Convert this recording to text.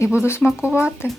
І буду смакувати.